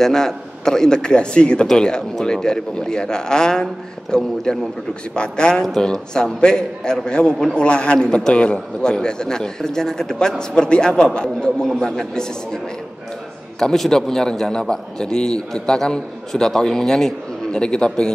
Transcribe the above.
Sana terintegrasi gitu Pak ya, mulai dari pemeliharaan, kemudian memproduksi pakan, sampai RPH maupun olahan ini Pak ya. Luar biasa. Nah, rencana ke depan seperti apa Pak untuk mengembangkan bisnis ini Pak ya? Kami sudah punya rencana Pak. Jadi kita kan sudah tahu ilmunya nih. Jadi kita pengen